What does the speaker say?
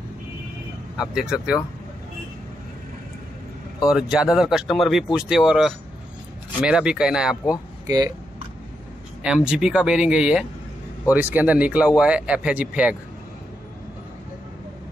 आप देख सकते हो। और ज़्यादातर कस्टमर भी पूछते और मेरा भी कहना है आपको कि MGP का बेरिंग है ये, और इसके अंदर निकला हुआ है FAG fag.